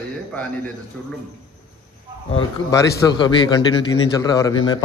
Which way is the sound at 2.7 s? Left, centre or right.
Centre.